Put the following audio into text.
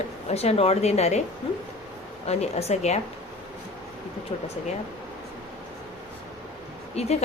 अशा नॉट देणार आहे आणि असा गॅप, इथे छोटासा गॅप इथे.